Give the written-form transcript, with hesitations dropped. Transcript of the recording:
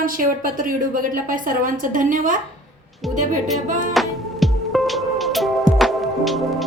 शेवटपात्र video बघितला पाहिजे. सर्वांचं धन्यवाद. उद्या भेटूया. बाय.